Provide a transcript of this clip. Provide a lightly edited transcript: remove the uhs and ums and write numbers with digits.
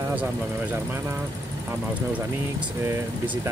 Amb la meva germana, amb els meus amics, visitant.